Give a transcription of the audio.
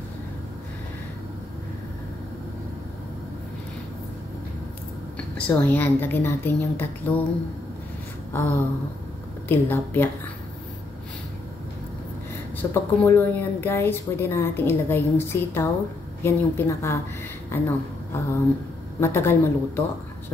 So, ayan, lagyan natin yung tatlong tilapia. So, pag kumulo yan guys, pwede na natin ilagay yung sitaw. Yan yung pinaka, matagal maluto. So,